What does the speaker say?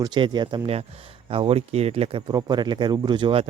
છે ત્યાં તમને આ હોળકી એટલે કે પ્રોપર એટલે કે રૂબરૂ જોવા.